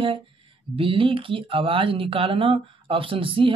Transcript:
है बिल्ली की आवाज़ निकालना, ऑप्शन सी।